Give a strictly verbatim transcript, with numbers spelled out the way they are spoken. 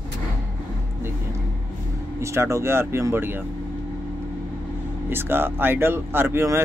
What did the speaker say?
देखिए स्टार्ट हो गया, R P M बढ़ गया। इसका idle R P M है।